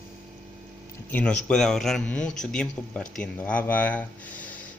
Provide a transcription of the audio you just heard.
Y nos puede ahorrar mucho tiempo partiendo habas,